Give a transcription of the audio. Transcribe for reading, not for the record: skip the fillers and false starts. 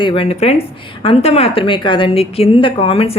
ఇవ్వండి ఫ్రెండ్స్. అంత మాత్రమే కాదండి, కింద కామెంట్స్.